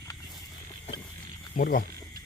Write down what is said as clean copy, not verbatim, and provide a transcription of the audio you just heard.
หมดก่อน